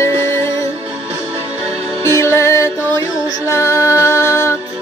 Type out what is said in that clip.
Ile to już lat?